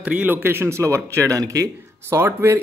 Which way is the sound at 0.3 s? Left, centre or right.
Right.